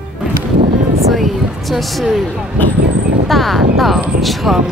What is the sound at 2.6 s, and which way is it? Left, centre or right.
Speech, left.